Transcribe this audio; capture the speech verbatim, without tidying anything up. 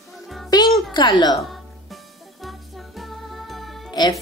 Pink color. F.